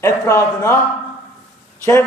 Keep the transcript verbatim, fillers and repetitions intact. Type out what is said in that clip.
Efradına,